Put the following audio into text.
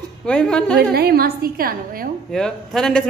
ወይ ወላሂ ማስቲካ ነው። ይኸው ታዲያ እንዴት?